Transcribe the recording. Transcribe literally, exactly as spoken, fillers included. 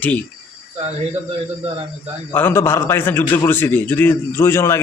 ঠিক। স্যার, এটা তো এটা তো আর আমি জানি না। এখন তো ভারত পাকিস্তান যুদ্ধের পরিস্থিতি, যদি প্রয়োজন লাগে।